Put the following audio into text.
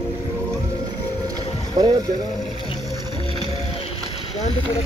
अरे जगह।